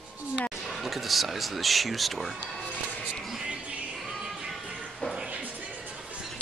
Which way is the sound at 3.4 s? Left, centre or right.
Right.